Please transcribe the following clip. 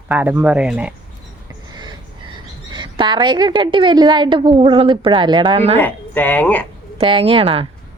പടം പറയണേ. തറയൊക്കെ കെട്ടി വലുതായിട്ട് പൂവിടണത് ഇപ്പഴല്ലേടാ അണ്ണാ? തേങ്ങ. തേങ്ങയാണാ?